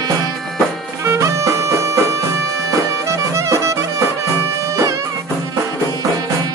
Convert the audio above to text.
(no speech)